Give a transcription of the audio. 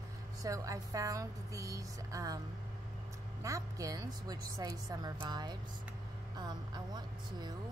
So I found these napkins, which say summer vibes. I want to.